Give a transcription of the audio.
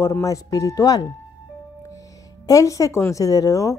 Forma espiritual. Él se consideró